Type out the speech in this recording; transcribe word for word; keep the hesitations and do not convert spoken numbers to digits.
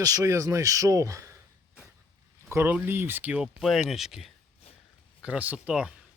Що я знайшов? Королівські опенячки. Красота.